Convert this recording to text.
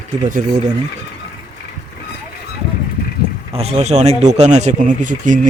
ঠিক আছে, রোদ অনেক। আশেপাশে অনেক দোকান আছে, কোনো কিছু কিনে।